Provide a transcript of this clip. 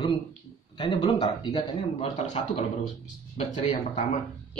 Kayaknya belum talak tiga, kayaknya baru talak satu kalau baru bercerai yang pertama.